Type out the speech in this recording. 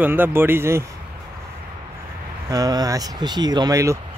भन्दा बढी चाहिँ हाँसी खुसी रमाइलो।